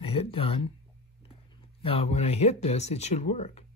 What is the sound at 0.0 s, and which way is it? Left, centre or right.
Speech, left.